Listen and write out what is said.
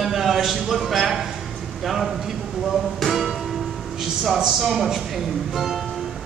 And she looked back down at the people below. She saw so much pain.